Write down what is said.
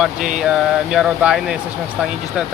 Bardziej miarodajny, jesteśmy w stanie gdzieś te